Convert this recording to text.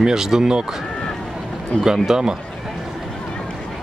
Между ног у Гандама.